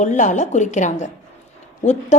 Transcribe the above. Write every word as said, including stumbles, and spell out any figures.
சொல்லால குறிக்கிறாங்க. உத்த.